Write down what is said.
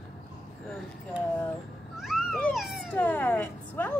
Good girl. Big steps. Well